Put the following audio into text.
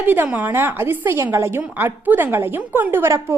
விதமான அதிசயங்களையும் அற்புதங்களையும் கொண்டு வரப்போ.